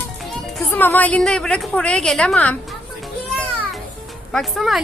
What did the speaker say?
Kızım ama Alinda'yı bırakıp oraya gelemem. Baksana.